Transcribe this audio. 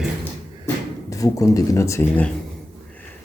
Dwukondygnacyjne.